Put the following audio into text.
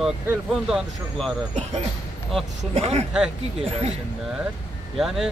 Telefon danışıqları açsınlar, təhqiq eləsinlər. Yəni.